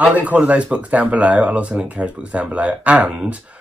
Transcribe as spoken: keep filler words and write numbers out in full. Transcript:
I'll link all of those books down below. I'll also link Kerry's books down below. And